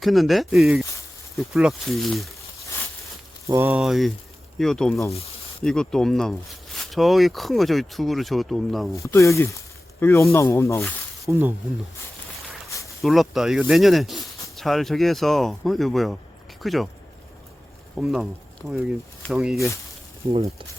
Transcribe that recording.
좋겠는데? 여기 군락지. 와, 이것도 엄나무. 이것도 엄나무. 저기 큰 거 저기 두 그루 저것도 엄나무. 또 여기도 엄나무, 엄나무, 엄나무, 엄나무. 놀랍다. 이거 내년에 잘 저기 해서, 어? 이거 뭐야? 키 크죠? 엄나무. 여기 병 이게 병 걸렸다.